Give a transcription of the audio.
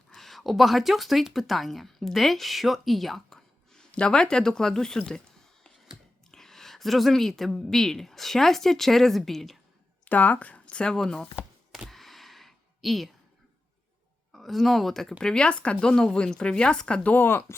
У багатьох стоїть питання, де, що і як. Давайте я докладу сюди. Зрозумійте, біль. Щастя через біль. Так, це воно. І знову таки прив'язка до новин, прив'язка до